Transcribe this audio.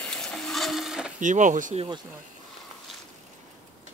Его снимай.